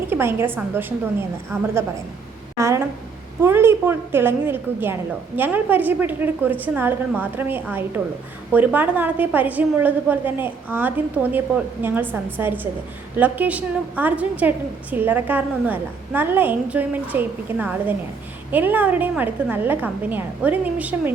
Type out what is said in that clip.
എനിക്ക് ഭയങ്കര സന്തോഷം തോന്നിയെന്ന് അമൃത പറയുന്നു. കാരണം പുള്ളി ഇപ്പോൾ തിളങ്ങി നിൽക്കുകയാണല്ലോ. ഞങ്ങൾ പരിചയപ്പെട്ടിട്ട് കുറച്ച് നാളുകൾ മാത്രമേ ആയിട്ടുള്ളൂ. ഒരുപാട് നാളത്തെ പരിചയമുള്ളതുപോലെ തന്നെ ആദ്യം തോന്നിയപ്പോൾ ഞങ്ങൾ സംസാരിച്ചത്. ലൊക്കേഷനിലും അർജുൻ ചേട്ടൻ ചില്ലറക്കാരനൊന്നുമല്ല, നല്ല എൻജോയ്മെൻറ്റ് ചെയ്യിപ്പിക്കുന്ന ആൾ തന്നെയാണ്. എല്ലാവരുടെയും അടുത്ത് നല്ല കമ്പനിയാണ്. ഒരു നിമിഷം.